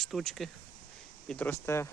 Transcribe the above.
Штучки підросте.